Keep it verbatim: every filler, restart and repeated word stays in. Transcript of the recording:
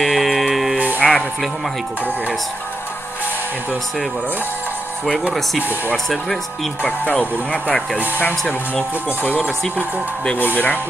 Ah, reflejo mágico, creo que es eso. Entonces, para ver. Fuego recíproco. Al ser impactado por un ataque a distancia, los monstruos con fuego recíproco devolverán.